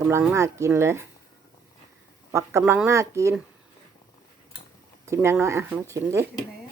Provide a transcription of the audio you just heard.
กำลังน่ากินเลย ฝักกำลังน่ากิน ชิมยังน้อยอ่ะลองชิมดิ ชิมแล้ว